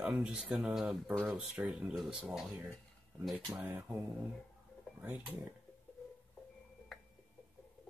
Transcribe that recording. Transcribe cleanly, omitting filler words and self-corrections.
I'm just gonna burrow straight into this wall here and make my home right here.